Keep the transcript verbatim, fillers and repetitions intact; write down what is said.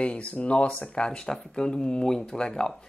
Nossa, cara, está ficando muito legal.